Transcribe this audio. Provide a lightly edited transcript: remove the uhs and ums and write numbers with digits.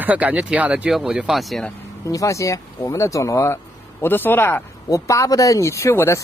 感觉挺好的，就我就放心了。你放心，我们的总罗，我都说了，我巴不得你去我的。